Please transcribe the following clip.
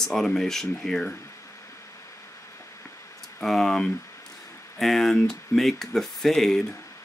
Automation here and make the fade.